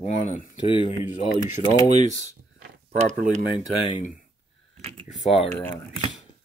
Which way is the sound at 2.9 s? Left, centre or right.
Right.